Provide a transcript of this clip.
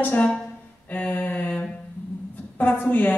Pracuje.